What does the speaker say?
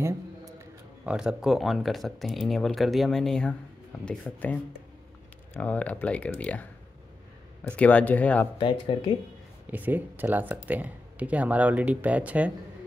हैं और सबको ऑन कर सकते हैं। इनेबल कर दिया मैंने यहाँ, आप देख सकते हैं, और अप्लाई कर दिया। उसके बाद जो है आप पैच करके इसे चला सकते हैं। ठीक है, हमारा ऑलरेडी पैच है।